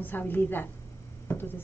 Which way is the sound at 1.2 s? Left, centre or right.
Left.